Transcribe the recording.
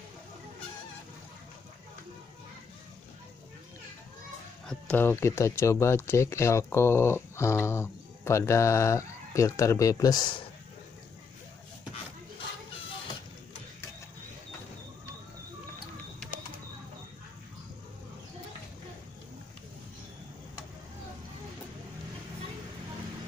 Atau kita coba cek elko pada filter B+.